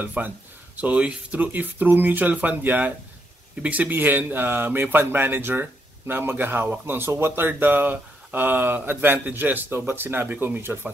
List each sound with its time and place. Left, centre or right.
0.2 s speech: right